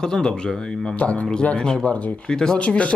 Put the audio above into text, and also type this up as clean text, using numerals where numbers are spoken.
Chodzą dobrze i mam rozumieć. Jak najbardziej. Czyli to jest No oczywiście.